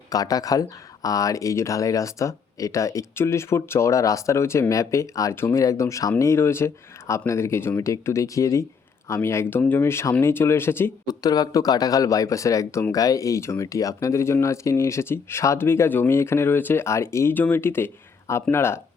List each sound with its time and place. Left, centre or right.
0.1 s speech: left
11.0 s speech: left
17.3 s speech: left